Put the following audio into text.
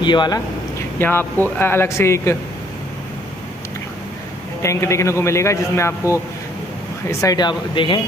ये वाला, यहाँ आपको अलग से एक टैंक देखने को मिलेगा, जिसमें आपको इस साइड आप देखें।